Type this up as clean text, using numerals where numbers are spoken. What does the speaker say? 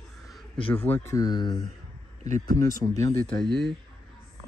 Je vois que les pneus sont bien détaillés.